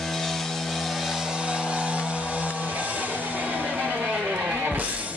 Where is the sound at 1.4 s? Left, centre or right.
Right.